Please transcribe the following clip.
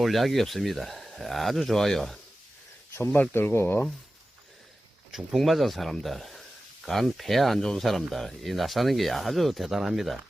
약이 없습니다. 아주 좋아요. 손발 떨고 중풍 맞은 사람들, 간, 폐 안 좋은 사람들, 이 나사는 게 아주 대단합니다.